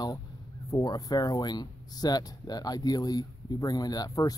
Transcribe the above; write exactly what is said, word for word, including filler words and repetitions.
For a farrowing set that ideally you bring them into that first.